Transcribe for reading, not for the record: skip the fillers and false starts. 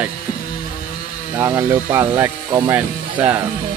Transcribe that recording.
Jangan lupa like, comment, share.